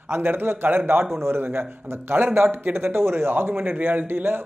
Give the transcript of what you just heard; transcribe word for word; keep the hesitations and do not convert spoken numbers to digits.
அந்த இடத்துல colour dot ஒன்று வருதுங்க. அந்த கலர் டாட் கிட்டத்தட்ட ஒரு ஆகுமெண்டட் ரியாலிட்டியில்.